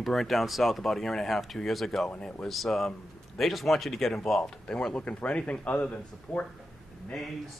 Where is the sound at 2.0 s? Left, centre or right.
Centre.